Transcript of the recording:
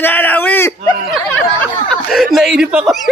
Nalawi! Nainip ako.